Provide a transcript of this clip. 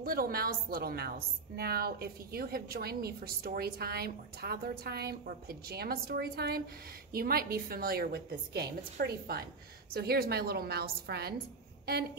Little Mouse, Little Mouse. Now, if you have joined me for story time or toddler time or pajama story time, you might be familiar with this game. It's pretty fun. So here's my little mouse friend. And